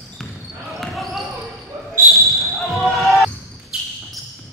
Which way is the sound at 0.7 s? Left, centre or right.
Centre.